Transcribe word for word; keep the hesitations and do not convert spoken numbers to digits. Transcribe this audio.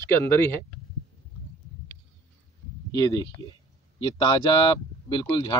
उसके अंदर ही है। ये देखिए, ये ताज़ा बिल्कुल झाड़।